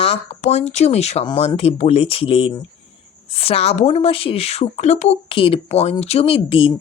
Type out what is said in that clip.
নাগপঞ্চমী সম্বন্ধে বলেছিলেন, শ্রাবণ মাসের শুক্লপক্ষের পঞ্চমীর দিন।